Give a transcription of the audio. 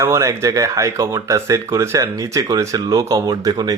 এমন এক জায়গায় হাই কমোডটা সেট করেছে আর নিচে করেছে লো কমোড। দেখুন এই।